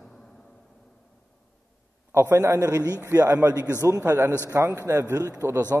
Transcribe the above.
Auch wenn eine Reliquie einmal die Gesundheit eines Kranken erwirkt oder sonst